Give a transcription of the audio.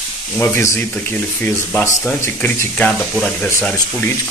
Uma visita que ele fez bastante criticada por adversários políticos.